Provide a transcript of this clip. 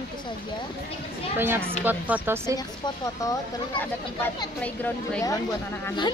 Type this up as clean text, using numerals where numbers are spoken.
Itu saja. Banyak spot foto sih. Banyak spot foto, terus ada tempat playground juga. Playground buat anak-anak.